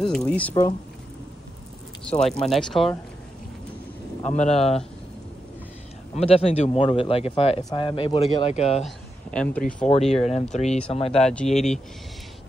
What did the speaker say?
This is a lease, bro. So like my next car, I'm gonna definitely do more to it. Like if I am able to get like a M340 or an M3, something like that, G80.